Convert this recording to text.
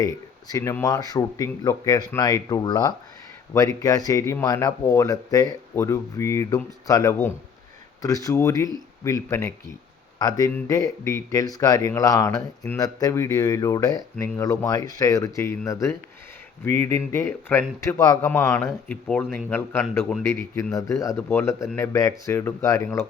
Cinema shooting ലൊക്കേഷനായിട്ടുള്ള Varikkasseri മന പോലത്തെ ഒരു വീടും സ്ഥലവും തൃശ്ശൂരിൽ വിൽപ്പനയ്ക്ക്. അതിന്റെ ഡീറ്റെയിൽസ് കാര്യങ്ങളാണ് ഇന്നത്തെ വീഡിയോയിലൂടെ നിങ്ങളുമായി ഷെയർ ചെയ്യുന്നത്. വീടിന്റെ ഫ്രണ്ട് ഭാഗമാണ് ഇപ്പോൾ നിങ്ങൾ കണ്ടുകൊണ്ടിരിക്കുന്നത്. അതുപോലെ തന്നെ ബാക്ക് സൈഡും കാര്യങ്ങളൊക്കെ.